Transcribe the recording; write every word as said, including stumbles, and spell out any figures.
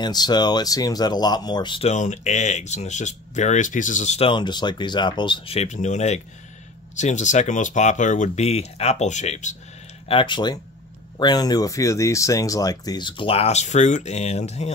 And so it seems that a lot more stone eggs, and it's just various pieces of stone, just like these apples, shaped into an egg. It seems the second most popular would be apple shapes. Actually, ran into a few of these things like these glass fruit, and you know,